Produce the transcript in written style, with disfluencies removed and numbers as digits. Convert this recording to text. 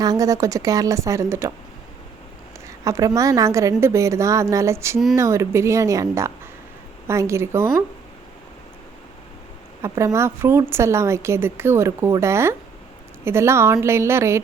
நாங்கள் தான் கொஞ்சம் கேர்லெஸ்ஸாக இருந்துட்டோம். அப்புறமா நாங்கள் 2 பேர் தான், அதனால சின்ன ஒரு பிரியாணி அண்டா வாங்கியிருக்கோம். அப்புறமா ஃப்ரூட்ஸ் எல்லாம் வைக்கிறதுக்கு ஒரு கூடை. இதெல்லாம் ஆன்லைனில் ரேட்.